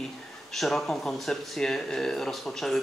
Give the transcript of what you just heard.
Szeroką koncepcję rozpoczęły.